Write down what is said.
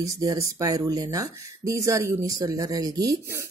Is there spirulina. These are unicellular algae.